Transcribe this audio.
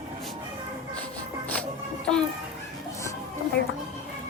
좀 별로다.